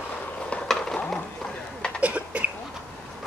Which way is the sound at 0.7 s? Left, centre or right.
Centre.